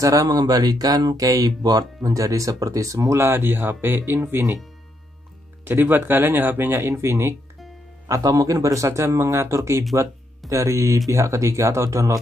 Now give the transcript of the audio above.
Cara mengembalikan keyboard menjadi seperti semula di HP Infinix. Jadi buat kalian yang HP-nya Infinix atau mungkin baru saja mengatur keyboard dari pihak ketiga atau download.